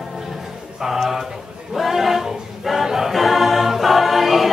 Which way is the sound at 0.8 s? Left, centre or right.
Centre.